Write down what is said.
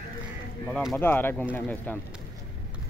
बड़ा मज़ा आ रहा है घूमने में इस टाइम।